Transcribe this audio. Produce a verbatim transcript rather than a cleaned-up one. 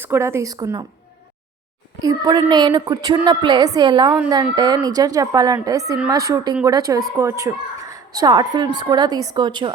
కూడా తీసుకున్నాం. ఇప్పుడు నేను కూర్చున్న ప్లేస్ ఎలా ఉందంటే, నిజం చెప్పాలంటే సినిమా షూటింగ్ కూడా చేసుకోవచ్చు, షార్ట్ ఫిల్మ్స్ కూడా తీసుకోవచ్చు.